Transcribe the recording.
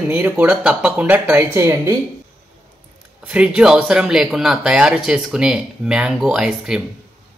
మీరు కూడా తప్పకుండా ట్రై చేయండి. ఫ్రిడ్జ్ అవసరం లేకున్నా తయారు చేసుకునే mango ice cream.